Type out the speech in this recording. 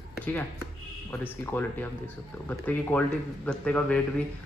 ठीक है। और इसकी क्वालिटी आप देख सकते हो, गत्ते की क्वालिटी, गत्ते का वेट भी।